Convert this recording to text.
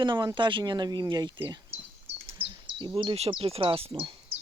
Навантаження на вім'я йти. І буде все прекрасно.